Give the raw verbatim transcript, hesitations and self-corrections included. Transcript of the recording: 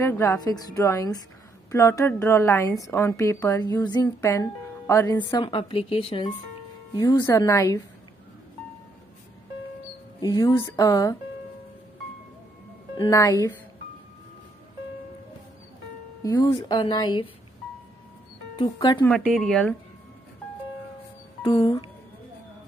Graphics drawings, plotter draw lines on paper using pen or in some applications use a knife use a knife use a knife to cut material to.